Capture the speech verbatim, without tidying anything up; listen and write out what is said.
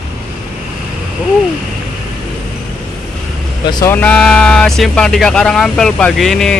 Uh. Pesona Simpang Tiga Karangampel pagi ini.